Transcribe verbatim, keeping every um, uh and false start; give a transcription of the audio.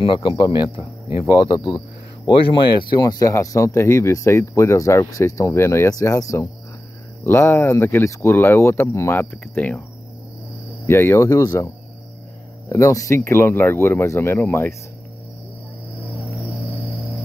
No acampamento, em volta tudo. Hoje amanheceu uma serração terrível. Isso aí, depois das árvores que vocês estão vendo aí, é serração. Lá naquele escuro lá é outra mata que tem, ó. E aí é o riozão. Dá uns cinco quilômetros de largura mais ou menos, ou mais.